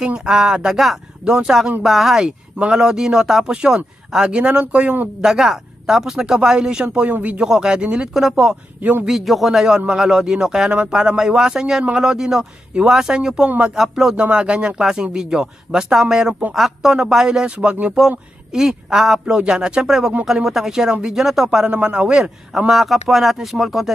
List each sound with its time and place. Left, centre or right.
0.0 s a man's voice: centre
5.2 s a man's voice: centre
8.1 s a man's voice: centre
10.7 s a man's voice: right
11.0 s a man's voice: centre
13.5 s a man's voice: right
13.7 s speech: centre
14.3 s a man's voice: right
21.6 s a man's voice: right
22.1 s speech: centre